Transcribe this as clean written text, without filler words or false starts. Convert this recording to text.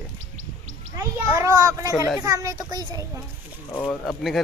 और वो अपने घर के सामने तो कोई सही है। और अपने घर।